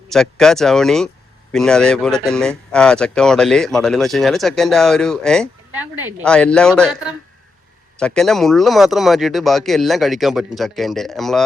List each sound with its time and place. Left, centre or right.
0.1 s speech: centre